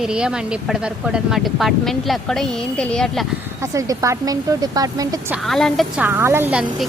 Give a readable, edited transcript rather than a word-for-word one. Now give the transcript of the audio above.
తిరిగామండి ఇప్పటి వరకు కూడా. మా డిపార్ట్మెంట్లో ఎక్కడ ఏం తెలియట్లే అసలు. Department to department చాలా అంటే చాలా లెంతీగా.